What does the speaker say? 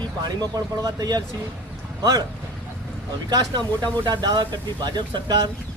પાણીમાં પણ પડવા તૈયાર છીએ, પણ વિકાસના મોટા મોટા દાવા કરતી ભાજપ સરકાર.